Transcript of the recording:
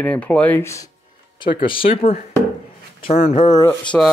In place, took a super, turned her upside.